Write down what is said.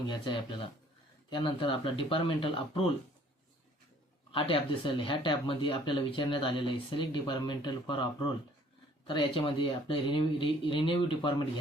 घ्यायचं आहे आपल्याला. त्यानंतर आपला डिपार्टमेंटल अप्रुव्हल हा टॅब दिसेल. ह्या टॅबमध्ये आपल्याला विचारण्यात आलेलं आहे, select departmental for approval. तर याच्यामध्ये आपलं रिव्हेन्यू डिपार्टमेंट.